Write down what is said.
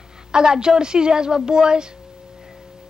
I got Joe DeCesar as my boys.